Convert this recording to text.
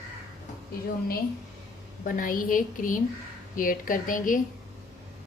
ये जो हमने बनाई है क्रीम ये ऐड कर देंगे।